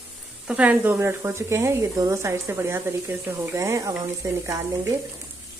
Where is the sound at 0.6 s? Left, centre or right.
Centre.